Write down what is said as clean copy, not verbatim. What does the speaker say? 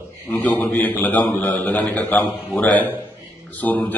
उनके ऊपर भी एक लगाम लगाने का काम हो रहा है। सौर ऊर्जा।